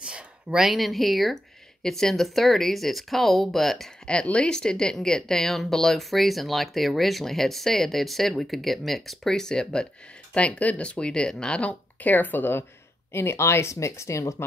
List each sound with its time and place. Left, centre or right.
0.0 s speech: centre
4.1 s speech: centre
12.0 s speech: left
13.1 s speech: left